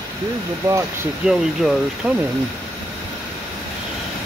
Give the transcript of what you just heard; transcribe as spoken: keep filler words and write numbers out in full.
Here's the box that jelly jars come in.